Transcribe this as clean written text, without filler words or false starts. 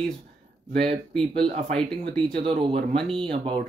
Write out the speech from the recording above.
Where people are fighting with each other over money, about